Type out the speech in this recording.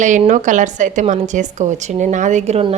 ఇలా ఎన్నో కలర్స్ అయితే మనం చేసుకోవచ్చండి. నా దగ్గర ఉన్న